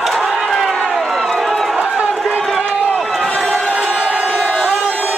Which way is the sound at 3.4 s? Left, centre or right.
Centre.